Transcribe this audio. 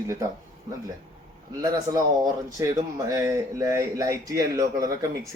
കേട്ടോ. കണ്ടില്ലേ, നല്ല രസമുള്ള ഓറഞ്ച് ഷെയ്ഡും ലൈറ്റ് യെല്ലോ കളറൊക്കെ മിക്സ്.